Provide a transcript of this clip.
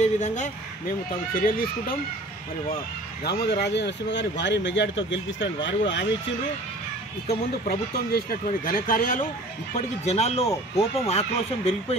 విధంగా మేము తగు చర్యలు తీసుకుంటాం. మరి దామోదర రాజనరసింహ గారిని భారీ మెజార్టీతో గెలిపిస్తారని వారు కూడా హామీ ఇచ్చిండ్రు. ఇక ముందు ప్రభుత్వం చేసినటువంటి ఘనకార్యాలు ఇప్పటికీ జనాల్లో కోపం, ఆక్రోశం పెరిగిపోయింది.